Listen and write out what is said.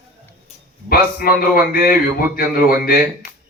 ಭಸ್ಮ ಅಂದ್ರು ಒಂದೇ, ವಿಭೂತಿ ಅಂದ್ರು ಒಂದೇ.